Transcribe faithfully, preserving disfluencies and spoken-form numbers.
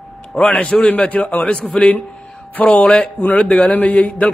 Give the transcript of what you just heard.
War waxaan xishoonayn baa tiri, aan waxba isku filayn. Faroole wuuna la dagaalamayey.